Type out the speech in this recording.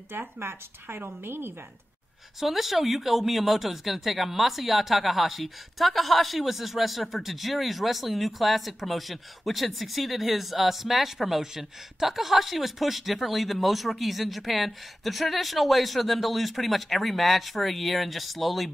Deathmatch title main event. So in this show, Yuko Miyamoto is going to take on Masaya Takahashi. Takahashi was this wrestler for Tajiri's Wrestling New Classic promotion, which had succeeded his Smash promotion. Takahashi was pushed differently than most rookies in Japan. The traditional ways for them to lose pretty much every match for a year and just slowly